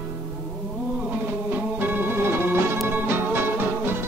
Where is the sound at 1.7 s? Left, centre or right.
Right.